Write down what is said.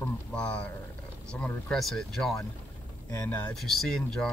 Someone requested it, John. And if you've seen John.